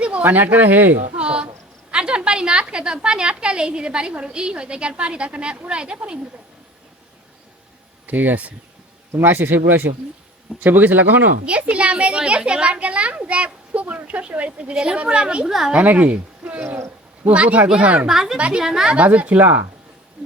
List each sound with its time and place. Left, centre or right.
0.0 s speech: right
1.1 s a sound: right
1.9 s a woman's voice: centre
8.0 s speech: right
11.4 s a woman's voice: right
15.4 s a woman's voice: centre
15.7 s a woman's voice: right
16.6 s speech: right
17.2 s a woman's voice: right
18.1 s a woman's voice: centre
18.3 s a woman's voice: right
18.6 s a woman's voice: centre
18.9 s speech: right
20.2 s a sound: right